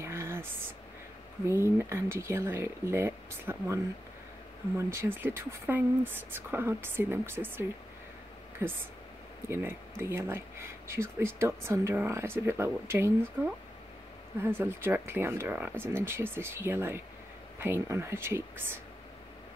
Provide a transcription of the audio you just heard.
Has green and yellow lips, like one and one. She has little fangs. It's quite hard to see them because they're so, because, you know, the yellow. She's got these dots under her eyes, a bit like what Jane's got. Hers are directly under her eyes, and then she has this yellow paint on her cheeks.